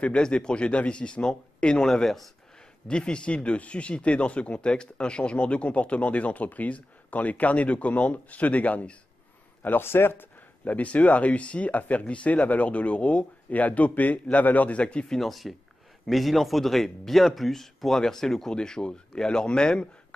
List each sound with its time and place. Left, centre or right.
0.0 s speech: left
1.9 s speech: centre
2.9 s speech: centre
9.8 s speech: left
10.6 s speech: left
15.0 s speech: centre